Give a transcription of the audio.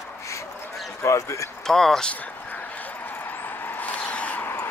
You paused it? Paused.